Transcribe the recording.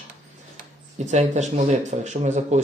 І це і теж молитва. Якщо ми за когось